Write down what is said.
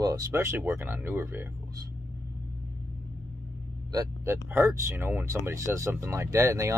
Well, especially working on newer vehicles. That hurts, you know, when somebody says something like that and they